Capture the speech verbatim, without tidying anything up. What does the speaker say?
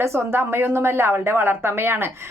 സ്വന്തം അമ്മയൊന്നുമല്ല, അവളുടെ വളർത്തമ്മയാണ്.